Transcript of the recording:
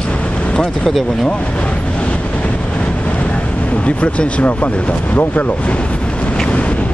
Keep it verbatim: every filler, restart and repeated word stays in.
Connecticut Avenue. Reflection이 심해갖고 안 되겠다. 롱펠로우.